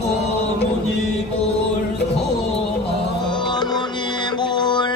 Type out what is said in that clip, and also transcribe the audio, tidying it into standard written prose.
무니불.